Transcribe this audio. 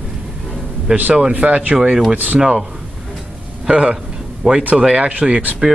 They're so infatuated with snow. Wait till they actually experience.